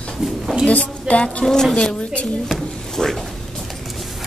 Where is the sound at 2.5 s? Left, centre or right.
Centre.